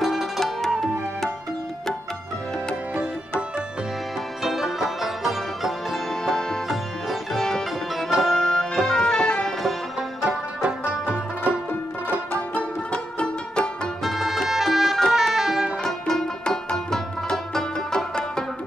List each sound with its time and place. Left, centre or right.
0.0 s music: centre
3.0 s music: right
4.4 s music: centre
6.2 s music: centre
6.7 s music: centre
8.4 s music: centre
9.9 s music: centre
12.5 s music: left
14.0 s music: centre
15.8 s music: centre